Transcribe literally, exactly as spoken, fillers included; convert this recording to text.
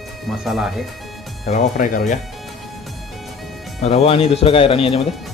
मसाला आहे. रवा फ्राय करूया. रवा आणि दुसरं काय राणी याच्यामध्ये?